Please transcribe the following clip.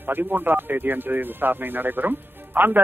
13ஆம் தேதி அன்று விசாரணை நடைபெறும். அந்த